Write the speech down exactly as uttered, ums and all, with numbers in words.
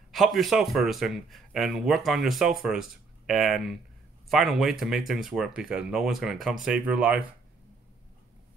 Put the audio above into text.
Help yourself first and, and work on yourself first and find a way to make things work, because no one's gonna come save your life.